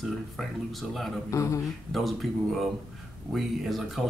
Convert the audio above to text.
Frank Lucas, a lot of them. You know, those are people we as a culture.